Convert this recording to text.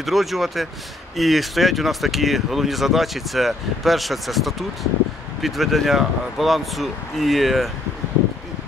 Відроджувати. І стоять у нас такі головні задачі. Це перше, це статут, підведення балансу і.